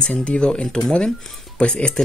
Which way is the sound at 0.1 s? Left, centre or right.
Left.